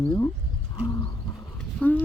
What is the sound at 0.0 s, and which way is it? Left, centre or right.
Speech, left.